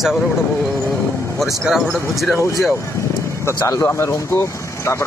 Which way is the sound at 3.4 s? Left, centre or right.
Left.